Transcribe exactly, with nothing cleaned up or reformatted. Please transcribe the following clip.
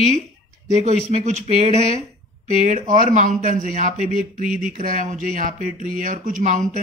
देखो इसमें कुछ पेड़ है, पेड़ और माउंटेन्स है। यहाँ पे भी एक ट्री दिख रहा है मुझे, यहाँ पे ट्री है और कुछ माउंटेन।